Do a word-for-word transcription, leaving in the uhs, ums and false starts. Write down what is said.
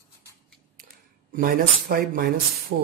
Minus five minus four.